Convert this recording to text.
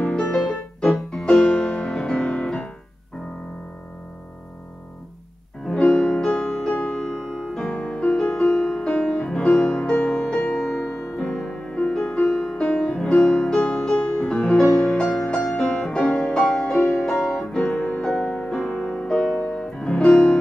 (no speech)